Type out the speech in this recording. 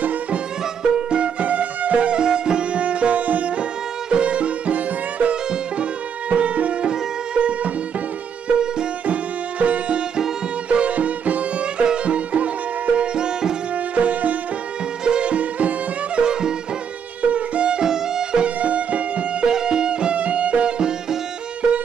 (no speech)